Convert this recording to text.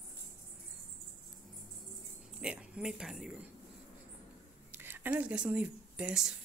Yeah, make pan the room. And let's get some of the best.